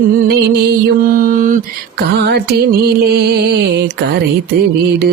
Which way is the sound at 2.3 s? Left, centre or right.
Right.